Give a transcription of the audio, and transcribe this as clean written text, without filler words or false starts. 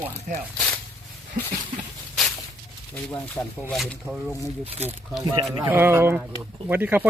แล้ว ไปวางสันเพราะว่าเห็นเขาลงในยูทูบเขาว่า เออ สวัสดีครับ.